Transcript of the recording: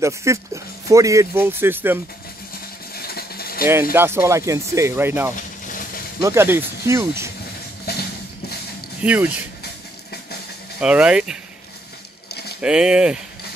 The 48 volt system, and that's all I can say right now. Look at this, huge, huge. All right. Yeah.